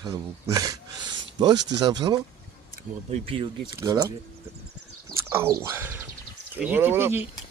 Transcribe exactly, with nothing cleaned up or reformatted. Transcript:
Ah bon. Non, c'était ça, ça va. On va pas épiloguer sur Voilà. le sujet. Oh. Voilà, Et j'étais voilà. payé.